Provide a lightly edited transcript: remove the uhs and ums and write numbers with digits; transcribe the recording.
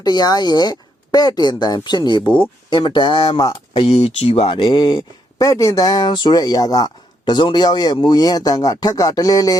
တရားရဲ့ပဲ့တင်သံဖြစ်နေဖို့အင်မတန်မှအရေးကြီးပါတယ်။ပဲ့တင်သံဆိုတဲ့အရာကတစုံတစ်ယောက်ရဲ့မူရင်းအသံကထပ်ကာတလဲလဲ။